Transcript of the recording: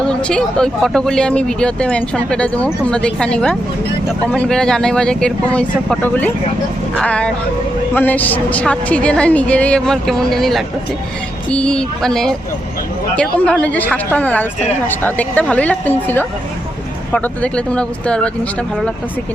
তুলছি, তো ওই ফটোগুলি আমি ভিডিওতে মেনশন করে দেবো, তোমরা দেখা নিবা, তো কমেন্ট করে জানাইবা যে কীরকম হয়েছে ফটোগুলি। আর মানে সাজছি যে না নিজেরই আমার কেমন জানি লাগতেছে, কি মানে কীরকম ধরনের যে শ্বাসটা না, রাজস্থানি শ্বাসটা দেখতে ভালোই লাগতেছিল। ফটোতে দেখলে তোমরা বুঝতে পারবা জিনিসটা ভালো লাগতেছে কি।